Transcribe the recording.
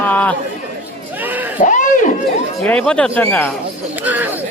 ఇది అయిపోతే వచ్చాంగా.